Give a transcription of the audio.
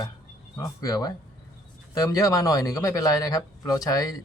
เนาะเผื่อไว้ เติมเยอะมาหน่อยหนึ่งก็ไม่เป็นไรนะครับ เราใช้